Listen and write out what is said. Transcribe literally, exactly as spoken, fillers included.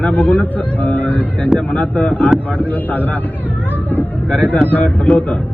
त्यांना बघूनच अ, त्यांच्या मनात आज वाढदिवस साजरा करायचा असं ठरलं होतं.